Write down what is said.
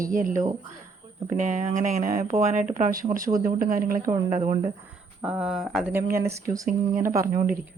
വയ്യല്ലോ, പിന്നെ അങ്ങനെ അങ്ങനെ പോകാനായിട്ട് പ്രാവശ്യം കുറച്ച് ബുദ്ധിമുട്ടും കാര്യങ്ങളൊക്കെ ഉണ്ട്. അതുകൊണ്ട് അതിനും ഞാൻ എക്സ്ക്യൂസ് ഇങ്ങനെ പറഞ്ഞുകൊണ്ടിരിക്കും.